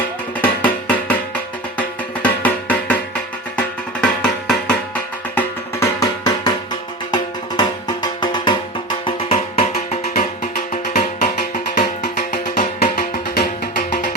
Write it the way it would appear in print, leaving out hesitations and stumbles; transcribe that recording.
(no speech)